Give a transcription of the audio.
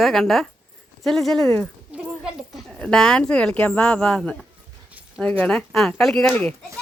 കണ്ടോ, ചെല്ലു ചെല്ലു, ഡാൻസ് കളിക്കാം, വാ വാന്ന് നോക്കണേ. ആ കളിക്ക് കളിക്ക്.